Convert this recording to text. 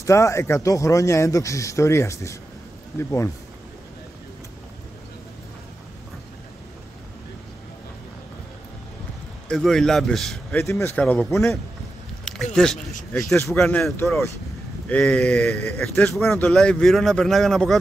Στα 100 χρόνια ένδοξης ιστορίας της. Λοιπόν, εδώ οι λάμπες έτοιμες, καραδοκούνε. Εχθές που έκανε, τώρα όχι. Εχθές που έκανα το live Βύρωνα, περνάγανε από κάτω.